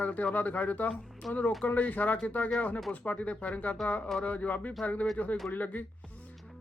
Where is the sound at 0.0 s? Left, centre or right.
Left.